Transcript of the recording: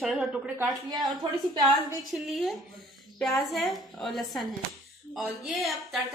छोटे छोटे टुकड़े काट लिया है और थोड़ी सी प्याज भी छील ली है, प्याज है और लहसुन है। और ये अब तड़का।